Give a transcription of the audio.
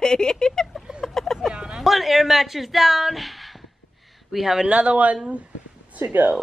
One air mattress down. We have another one to go.